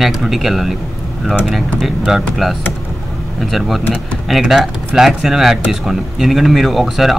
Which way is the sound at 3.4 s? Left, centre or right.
Centre.